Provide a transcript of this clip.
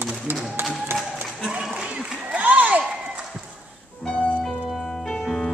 Right.